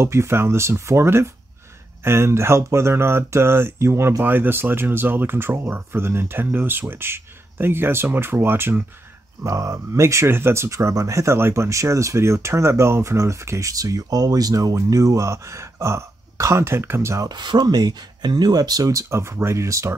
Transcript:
Hope you found this informative and help whether or not you want to buy this Legend of Zelda controller for the Nintendo Switch. Thank you guys so much for watching. Make sure to hit that subscribe button, hit that like button, share this video, turn that bell on for notifications so you always know when new content comes out from me and new episodes of Ready to Start.